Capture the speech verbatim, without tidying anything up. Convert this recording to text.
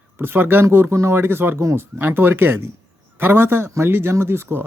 ఇప్పుడు స్వర్గాన్ని కోరుకున్న వాడికి స్వర్గం వస్తుంది, అంతవరకే అది. తర్వాత మళ్ళీ జన్మ తీసుకోవాలి.